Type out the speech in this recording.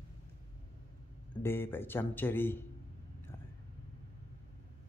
D700 Cherry.